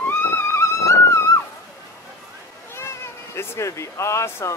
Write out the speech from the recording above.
This is going to be awesome.